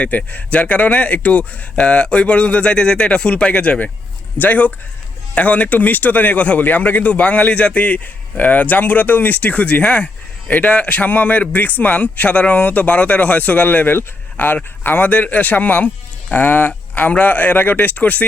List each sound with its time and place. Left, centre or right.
0.0 s speech: left
4.4 s a man's voice: left